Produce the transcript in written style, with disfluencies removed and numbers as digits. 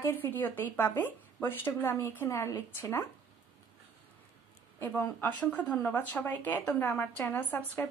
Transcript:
আগের ভিডিওতেই পাবে। বৈশিষ্ট্যগুলো আমি এখানে আর লিখছি না। এবং অসংখ্য ধন্যবাদ সবাইকে। তোমরা আমার চ্যানেল সাবস্ক্রাইব।